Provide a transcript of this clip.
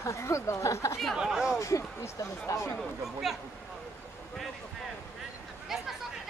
Ništa ne stavlja.